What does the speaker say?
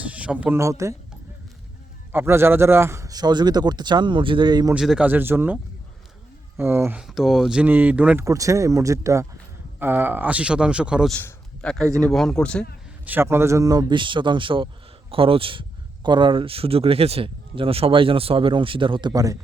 সম্পন্ন হতে। আপনারা যারা যারা সহযোগিতা করতে চান মসজিদে, এই মসজিদে কাজের জন্য, তো যিনি ডোনেট করছে এই মসজিদটা 80% খরচ একাই যিনি বহন করছে, সে আপনাদের জন্য 20% খরচ করার সুযোগ রেখেছে, যেন সবাই যেন সওয়াবের অংশীদার হতে পারে।